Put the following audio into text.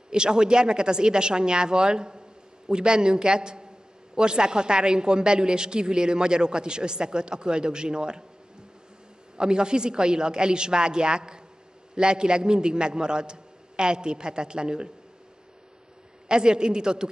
És ahogy gyermeket az édesanyjával, úgy bennünket, országhatárainkon belül és kívül élő magyarokat is összeköt a köldökzsinór. Ami ha fizikailag el is vágják, lelkileg mindig megmarad, eltéphetetlenül. Ezért indítottuk.